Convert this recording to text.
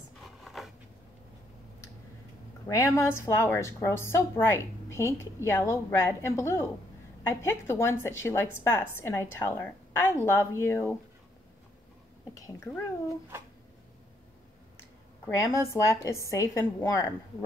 Grandma's flowers grow so bright, pink, yellow, red, and blue. I pick the ones that she likes best and I tell her, I love you. A kangaroo. Grandma's lap is safe and warm.